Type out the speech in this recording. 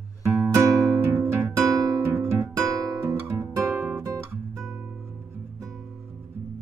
(no speech)